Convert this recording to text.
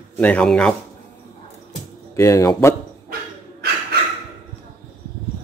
Này Hồng Ngọc, kia Ngọc Bích.